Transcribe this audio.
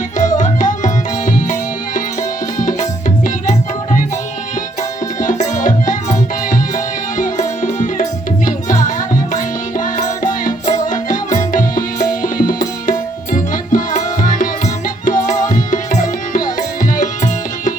தோட்டமுண்டு, சிறப்புடனே கொஞ்ச தோட்டமுண்டு, சிங்கார மயிலாட தோட்டமுண்டு, உனக்கான மனக்கோவில் கொஞ்சமில்லை.